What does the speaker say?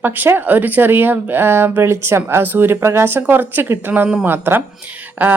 പക്ഷെ ഒരു ചെറിയ വെളിച്ചം, സൂര്യപ്രകാശം കുറച്ച് കിട്ടണമെന്ന് മാത്രം.